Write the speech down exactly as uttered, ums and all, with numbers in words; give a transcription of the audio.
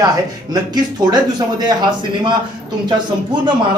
आहे. नक्कीच थोड्याच दिवसामध्ये हा सिनेमा तुमच्या संपूर्ण महाराष्ट्र.